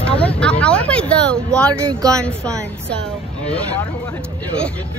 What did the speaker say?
I want to play the water gun fun, so. Water one?